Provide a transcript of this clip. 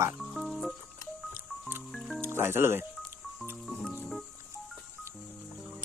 าท ใส่ซะเลย